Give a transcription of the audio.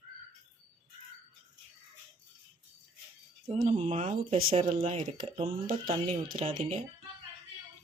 இது வந்து நம்ம மாவு பிசறல் தான் இருக்குது. ரொம்ப தண்ணி ஊற்றிடாதீங்க.